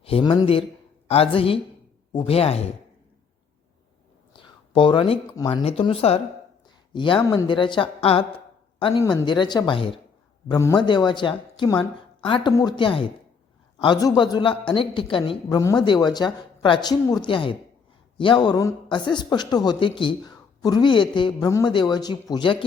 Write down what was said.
हे मंदिर आजही उभे आहे. पौराणिक मान्यतेनुसार या मंदिराच्या आत आणि मंदिराच्या बाहेर ब्रह्मदेवाच्या किमान 8 मूर्ती आहेत. आजूबाजूला अनेक ठिकाणी ब्रह्मदेवाच्या प्राचीन मूर्ती आहेत. यावरून असे स्पष्ट होते की पूर्वी येथे ब्रह्मदेवाची पूजा केली.